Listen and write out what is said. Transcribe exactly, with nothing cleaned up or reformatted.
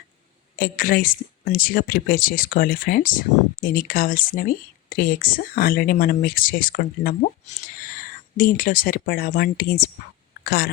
Egg rice మంచిగా prepare చేసుకోవాలి friends. దీనికి కావాల్సినవి three eggs already మనం మిక్స్ చేసుకుంటున్నాము. దీంట్లో సరిపడా one tea spoon కారం.